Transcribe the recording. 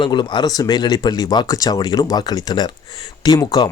ஆலங்குளம் அரசு மேல்நிலைப்பள்ளி வாக்குச்சாவடியிலும் வாக்களித்தனர். திமுக.